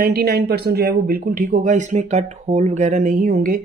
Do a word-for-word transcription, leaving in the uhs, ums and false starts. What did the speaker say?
निन्यानवे परसेंट जो है वो बिल्कुल ठीक होगा, इसमें कट होल वगैरह नहीं होंगे।